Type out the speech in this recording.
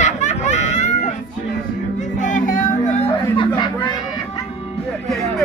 Hell no. Yeah.